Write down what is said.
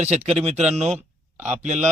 शेतकरी मित्रांनो, आपल्याला.